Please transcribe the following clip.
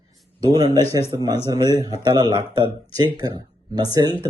दोन अंडाशय असतात माणसांमध्ये, हाताला लागतात, चेक करा. नसेल तर.